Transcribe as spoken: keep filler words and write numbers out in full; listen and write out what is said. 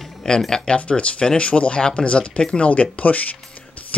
And after it's finished, what'll happen is that the Pikmin will get pushed